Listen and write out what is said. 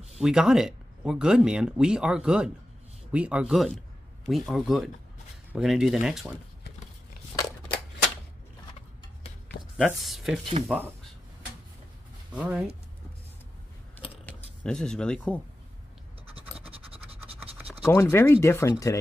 We got it. We're good, man. We are good. We are good. We are good. We're going to do the next one. That's 15 bucks. All right. This is really cool. Going very different today.